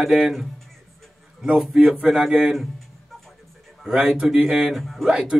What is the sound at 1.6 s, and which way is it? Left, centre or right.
Speech, centre.